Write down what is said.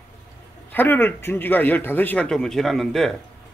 사료를 준 지가 15시간 정도 지났는데.